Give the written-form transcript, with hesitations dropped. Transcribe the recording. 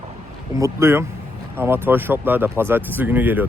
Umutluyum ama Toyshop'lar da pazartesi günü geliyor.